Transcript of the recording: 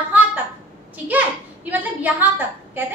यहाँ तक, ठीक है, कि मतलब यहाँ तक कहते।